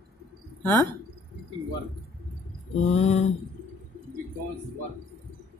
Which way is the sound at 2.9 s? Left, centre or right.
Left.